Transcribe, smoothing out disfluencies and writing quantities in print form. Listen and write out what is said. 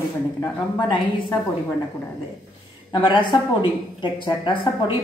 பண்ணிக்கணும். ரொம்ப நைஸாக பொடி பண்ணக்கூடாது. நம்ம ரசப்பொடி டெக்ஸ்சர், ரசப்பொடி.